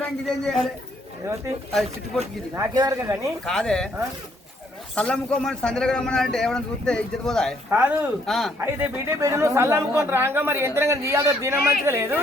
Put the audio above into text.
ఇదేం చేయాలి? జ్యోతి. అది చిట్టుపొట్టు ఇది. నాకేవరక కానీ. కాదే, సల్లమ్ముకోమని సందలకి రమ్మని అంటే ఏమన్నా చూస్తే ఇజ్జత్ పోదా? కాదు. అయితే బిడ్డ బిడ్డను సల్లమ్ముకొని రాంగా మరి యంత్రంగా తీయాలో దినం మంచిగా లేదు.